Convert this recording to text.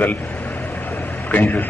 कहीं से।